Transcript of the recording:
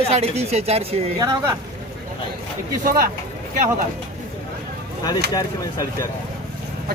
350, 400. 11 होगा, 21 होगा, क्या होगा? 450 म्हणजे 450.